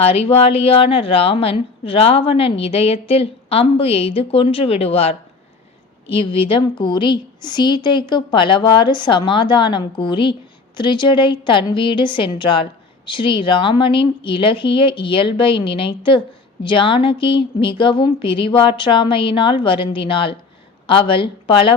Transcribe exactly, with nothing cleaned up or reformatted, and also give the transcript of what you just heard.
அறிவாளியான ராமன் ராவணன் இதயத்தில் அம்பு எய்து கொன்று விடுவார். இவ்விதம் கூறி சீதைக்குப் பலவாறு சமாதானம் கூறி திரிஜடை தன் வீடு சென்றாள். ஸ்ரீராமனின் இளகிய இயல்பை நினைத்து ஜானகி மிகவும் பிரிவாற்றாமையினால் வருந்தினாள். அவள் பல.